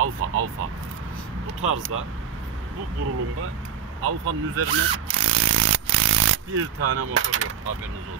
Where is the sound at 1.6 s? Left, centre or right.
Right.